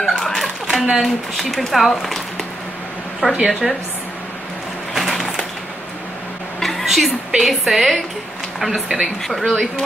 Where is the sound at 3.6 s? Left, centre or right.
Centre.